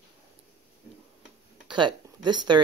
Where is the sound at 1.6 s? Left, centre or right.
Centre.